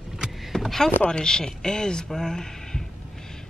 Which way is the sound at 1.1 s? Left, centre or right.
Centre.